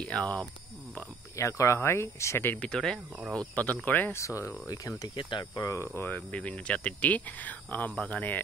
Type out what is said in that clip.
ইয়া করা হয়, শেডের ভিতরে ওরা উৎপাদন করে। সো ওইখান থেকে তারপর বিভিন্ন জাতের টি বাগানে।